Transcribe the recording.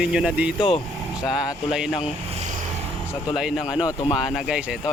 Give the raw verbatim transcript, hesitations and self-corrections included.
Nyo na dito sa tulay ng sa tulay ng ano, Tumana guys. Ito.